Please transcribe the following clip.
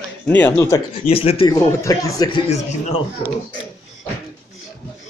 Не, ну так, если ты его вот так изгинал, то.